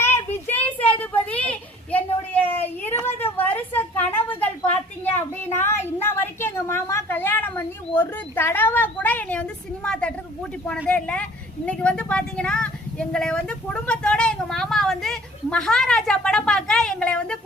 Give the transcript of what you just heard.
விஜய் சேதுபதி என்னுடைய 20 வருஷ கனவுகள் பார்த்தீங்க அப்படின்னா, இன்ன வரைக்கும் எங்க மாமா கல்யாணம் பண்ணி ஒரு தடவை கூட என்னை வந்து சினிமா தேட்டருக்கு கூட்டி போனதே இல்லை. இன்னைக்கு வந்து பாத்தீங்கன்னா எங்களை வந்து குடும்பத்தோட எங்க மாமா வந்து மகாராஜா படம் பார்க்க எங்களை வந்து.